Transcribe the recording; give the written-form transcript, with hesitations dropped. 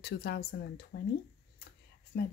2020. I've met